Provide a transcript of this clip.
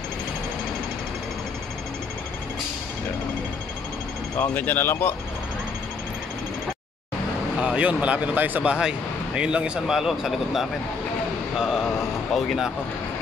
Yan. So, hanggang dyan na lang po. Yun, malapit na tayo sa bahay. Ayun lang yung San Malo sa likod namin. Pauwi na ako.